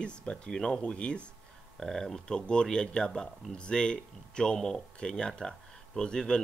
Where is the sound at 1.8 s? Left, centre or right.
Centre.